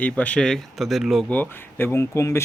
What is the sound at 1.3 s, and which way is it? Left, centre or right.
Speech, left.